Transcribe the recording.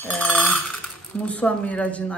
Musa Miraç'ın.